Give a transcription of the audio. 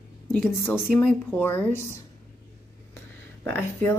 You can still see my pores, but I feel